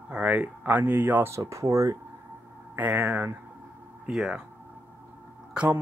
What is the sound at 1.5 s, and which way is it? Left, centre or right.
Speech, right.